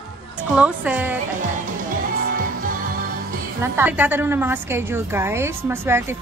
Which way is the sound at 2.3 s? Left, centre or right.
Right.